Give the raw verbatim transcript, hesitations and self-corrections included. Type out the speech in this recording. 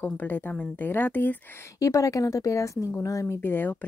completamente gratis. Y para que no te pierdas ninguno de mis videos,